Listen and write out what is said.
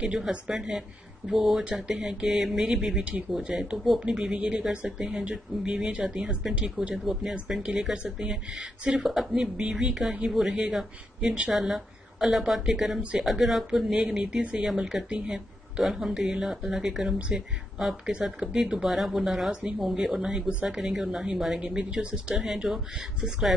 के जो हस्बैंड हैं वो चाहते हैं कि मेरी बीवी ठीक हो जाए, तो वो अपनी बीवी के लिए कर सकते हैं। जो बीवियाँ चाहती हैं हस्बैंड ठीक हो जाए, तो वो अपने हस्बैंड के लिए कर सकते हैं। सिर्फ अपनी बीवी का ही वो रहेगा इंशाअल्लाह। अल्लाह पाक के करम से अगर आप नेक नीति से ये अमल करती हैं तो अल्हम्दुलिल्लाह अल्लाह के करम से आपके साथ कभी दोबारा वो नाराज़ नहीं होंगे और ना ही गुस्सा करेंगे और ना ही मारेंगे। मेरी जो सिस्टर हैं जो सब्सक्राइब।